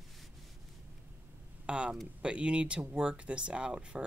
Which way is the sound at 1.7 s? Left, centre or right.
Centre.